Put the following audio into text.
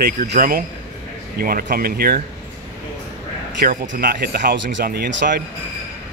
Take your Dremel. You want to come in here. Careful to not hit the housings on the inside.